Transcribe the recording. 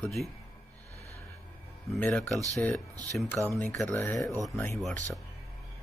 जी, मेरा कल से सिम काम नहीं कर रहा है और ना ही व्हाट्सएप।